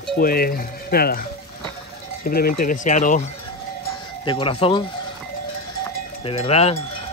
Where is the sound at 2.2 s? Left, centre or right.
Left.